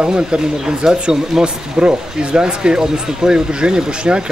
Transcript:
Humanitarnom organizacijom Most Bro iz Danske, odnosno to je udruženje Bošnjaka.